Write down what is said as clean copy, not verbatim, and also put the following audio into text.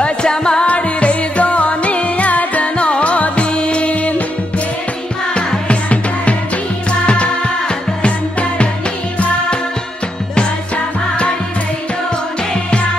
દશા માડી રહી જોની આજનો દિન.